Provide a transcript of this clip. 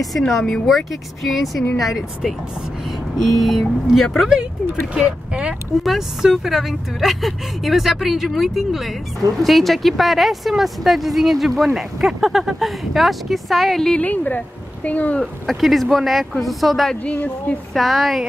Esse nome, Work Experience in United States. E aproveitem, porque é uma super aventura. E você aprende muito inglês. Gente, aqui parece uma cidadezinha de boneca. Eu acho que sai ali, lembra? Tem aqueles bonecos, os soldadinhos que saem.